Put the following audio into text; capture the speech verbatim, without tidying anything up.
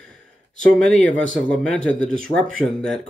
So many of us have lamented the disruption that